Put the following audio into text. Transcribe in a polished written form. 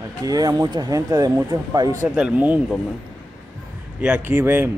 Aquí hay mucha gente de muchos países del mundo, ¿no? Y aquí vemos.